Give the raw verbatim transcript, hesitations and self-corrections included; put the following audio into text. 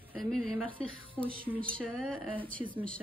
می‌بینیم وقتی خشک می‌شه چیز می‌شه.